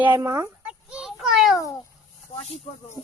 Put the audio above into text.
আয় মা। কি করো?